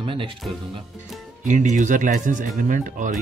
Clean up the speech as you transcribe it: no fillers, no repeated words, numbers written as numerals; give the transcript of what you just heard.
मैं नेक्स्ट कर दूंगा। And user licence agreement और।